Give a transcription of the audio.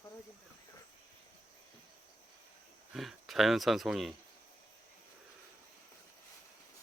자연산 송이.